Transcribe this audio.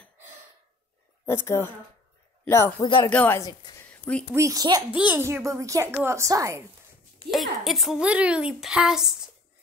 Let's go. No, we gotta go, Isaac. We can't be in here, but we can't go outside. Yeah. It's literally past.